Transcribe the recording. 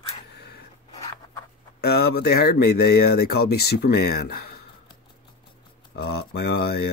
But they hired me. They called me Superman. My